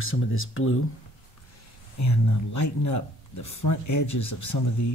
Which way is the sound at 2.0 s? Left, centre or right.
Left.